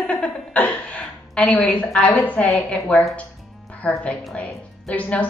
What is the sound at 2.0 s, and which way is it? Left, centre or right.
A woman's voice, left.